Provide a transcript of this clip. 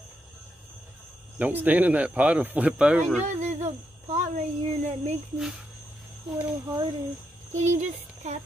Don't stand in that pot, it'll flip over. I know there's a pot right here and that makes me a little harder. Can you just tap?